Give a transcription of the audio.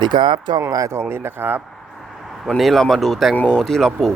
สดีครับช่องไม้ทองลิ้นนะครับ วันนี้เรามาดูแตงโมที่เราปลูก